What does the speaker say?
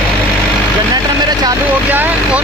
Generator मेरा चालू हो गया है और।